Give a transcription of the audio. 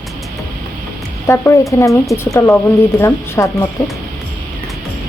তারপর এখানে আমি কিছুটা লবণ দিয়ে দিলাম স্বাদ মতো।